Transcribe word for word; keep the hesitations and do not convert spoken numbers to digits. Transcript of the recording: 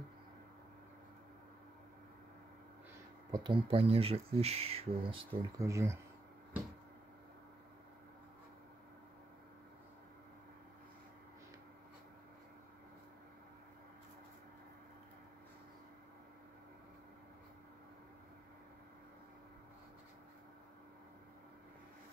Потом пониже еще столько же.